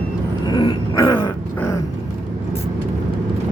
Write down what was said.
(no speech)